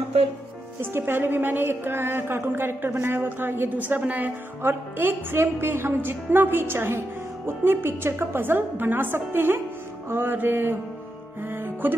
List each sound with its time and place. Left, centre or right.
0.7 s a woman's voice: right
11.4 s music: right